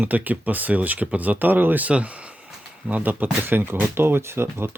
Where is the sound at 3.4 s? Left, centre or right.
Right.